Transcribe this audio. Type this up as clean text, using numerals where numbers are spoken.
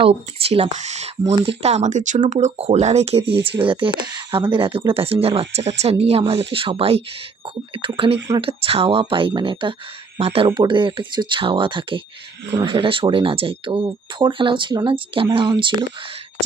অবধি ছিলাম। মন্দিরটা আমাদের জন্য পুরো খোলা রেখে দিয়েছিল, যাতে আমাদের এতগুলো প্যাসেঞ্জার বাচ্চা কাচ্চা নিয়ে আমরা যাতে সবাই খুব একটুখানি কোনো একটা ছাওয়া পাই, মানে একটা মাথার উপরে একটা কিছু ছাওয়া থাকে, কোনো সেটা সরে না যায়। তো ফোন অ্যালাউ ছিল না, ক্যামেরা অন ছিল।